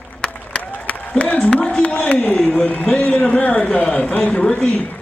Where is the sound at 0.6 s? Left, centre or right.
Left.